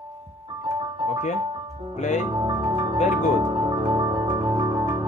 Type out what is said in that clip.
Okay, play. Very good.